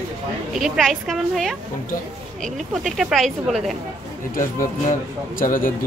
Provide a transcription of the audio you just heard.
এগুলি প্রাইস কেমন ভাইয়া? কোনটা? এগুলি প্রত্যেকটা প্রাইসও বলে দেন। এটা আসবে আপনার 4200।